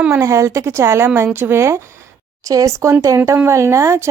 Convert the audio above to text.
మన హెల్త్కి చాలా మంచివే. చేసుకొని తినటం వలన.